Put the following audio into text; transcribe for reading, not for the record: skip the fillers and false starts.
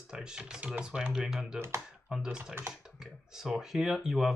Stylesheet. So that's why I'm going on the style sheet. Okay, so here you have